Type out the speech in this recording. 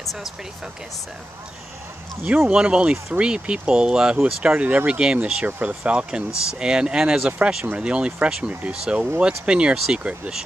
So I was pretty focused. So. You're one of only three people who have started every game this year for the Falcons, and as a freshman, the only freshman to do so. What's been your secret this year?